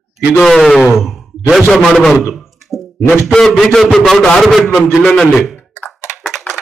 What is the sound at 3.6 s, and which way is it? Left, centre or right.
Speech, centre.